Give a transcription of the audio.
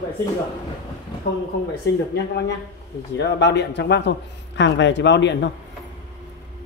Vệ sinh được, không vệ sinh được nhé các bác nhé. Thì chỉ là bao điện cho các bác thôi, hàng về chỉ bao điện thôi.